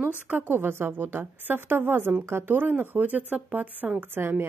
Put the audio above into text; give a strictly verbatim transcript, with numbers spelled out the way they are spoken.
Но с какого завода? С АвтоВАЗом, который находится под санкциями.